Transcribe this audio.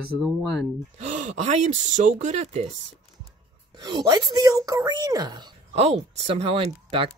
This is the one. I am so good at this. It's the ocarina! Oh, somehow I'm back.